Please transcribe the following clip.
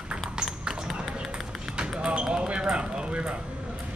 All the way around, all the way around.